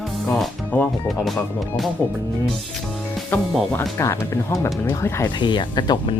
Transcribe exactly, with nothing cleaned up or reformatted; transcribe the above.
ก็เพราะว่าผมออกมาก่อนกำหนดเพราะห้องผมมัน ต้องบอกว่าอากาศมันเป็นห้องแบบมันไม่ค่อยถ่ายเทอะกระจกมัน